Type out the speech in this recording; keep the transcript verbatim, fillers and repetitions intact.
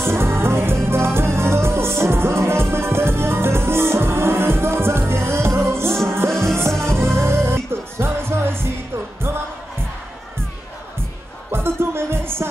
No tenga miedo, solamente yo te digo una cosa quiero. Bésame. Suave, suavecito, no vamos. Cuando tú me besas.